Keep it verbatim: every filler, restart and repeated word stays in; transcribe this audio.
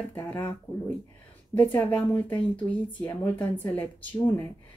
Racului. Veți avea multă intuiție, multă înțelepciune.